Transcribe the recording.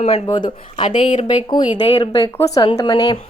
ಮಾಡ್ಬೋದು. ಅದೇ ಇರಬೇಕು, ಇದೇ ಇರಬೇಕು, ಸ್ವಂತ ಮನೆ.